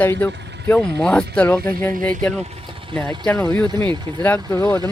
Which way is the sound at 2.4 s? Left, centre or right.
Right.